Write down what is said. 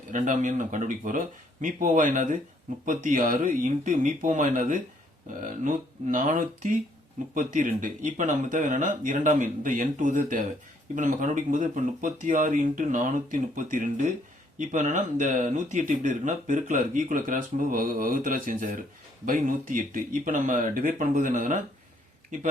ரெண்டாம் எண் நம்ம கண்டுபிடிக்க போகிறோம். மீப்போவா என்னது? 36 இன்ட்டு மீப்போமா என்னது? 432. இப்போ நம்ம தேவை என்னன்னா இரண்டாம் எண், இந்த என் டூ தான் தேவை. இப்போ நம்ம கண்டுபிடிக்கும் போது இப்போ 36 இன்ட்டு 432. இப்போ என்னன்னா இந்த 108 எப்படி இருக்குன்னா பெருக்கலா இருக்கு. ஈக்குவலாக கிராஸ் பண்ணும்போது வகுத்தலா சேஞ்ச் ஆயிரு, பை 108. இப்போ நம்ம டிவைட் பண்ணும்போது என்னதுன்னா இப்போ.